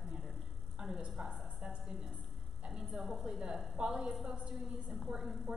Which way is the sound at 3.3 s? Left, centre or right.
Centre.